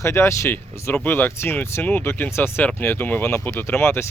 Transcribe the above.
Ходящий, зробили акційну ціну до кінця серпня, я думаю, вона буде триматися.